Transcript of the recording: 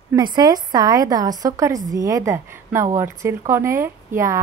مساء السعادة على السكر الزيادة، نورتي القناة يا.